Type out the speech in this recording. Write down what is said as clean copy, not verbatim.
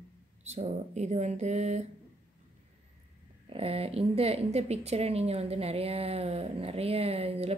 So இது வந்து இந்த பிக்சரை நீங்கள் வந்து நிறையா நிறைய இதில்.